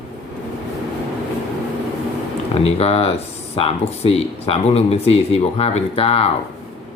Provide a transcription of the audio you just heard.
อันนี้ก็3บวก4 3บวก1เป็น4 4บวก5เป็น9